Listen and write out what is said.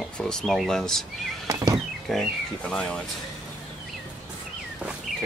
For a small lens. Okay, keep an eye on it.